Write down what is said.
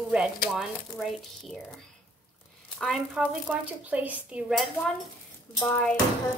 Red one right here. I'm probably going to place the red one by her.